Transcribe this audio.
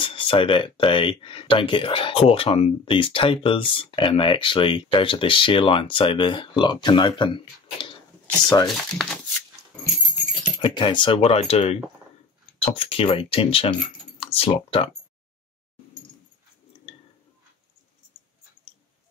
So that they don't get caught on these tapers and they actually go to their shear line so the lock can open. So what I do, top of the keyway tension, it's locked up.